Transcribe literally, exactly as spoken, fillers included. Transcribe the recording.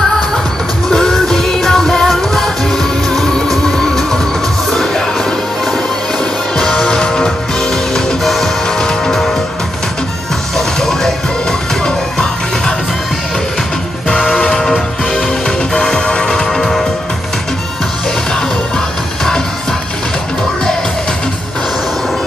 ムーディーなメロディー。